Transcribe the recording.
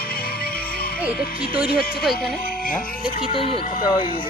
এটা কি তৈরি হচ্ছে গো এখানে? হ্যাঁ? এটা কি তৈরি হচ্ছে? ওটা ওই।